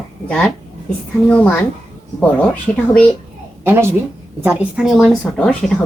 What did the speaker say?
যার স্থানীয় মান বড় সেটা হবে এমএসবি, যার স্থানীয় মান ছোট সেটা হবে।